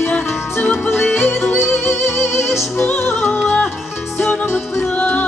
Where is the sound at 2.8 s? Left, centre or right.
Left.